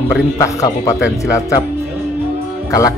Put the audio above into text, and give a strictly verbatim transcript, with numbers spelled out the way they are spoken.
Pemerintah Kabupaten Cilacap. Kalak.